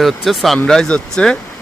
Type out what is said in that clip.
হচ্ছে সানরাইজ হচ্ছে।